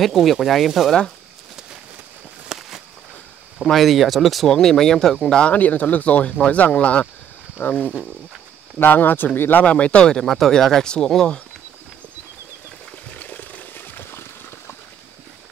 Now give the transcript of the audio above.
Hết công việc của nhà anh em thợ đó. Hôm nay thì cháu Lực xuống thì mấy anh em thợ cũng đã điện cho cháu Lực rồi, nói rằng là đang chuẩn bị lắp máy tời để mà tời gạch xuống rồi.